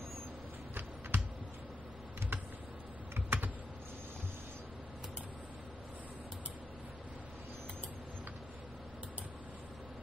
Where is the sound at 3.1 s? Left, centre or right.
Right.